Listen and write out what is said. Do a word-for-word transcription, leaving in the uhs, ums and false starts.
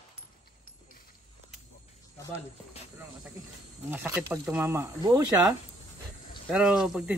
Kabal. Masakit pag tumama. Buo siya. Pero pag